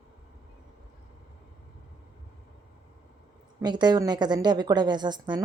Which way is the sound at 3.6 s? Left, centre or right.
Centre.